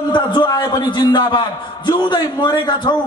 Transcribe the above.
जनता जो आए पनि जिन्दाबाद, जिउँदै मरेका छौँ।